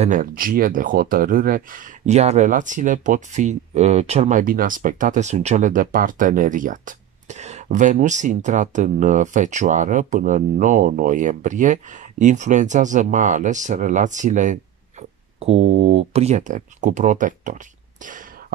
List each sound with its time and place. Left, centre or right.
0.0 s speech: right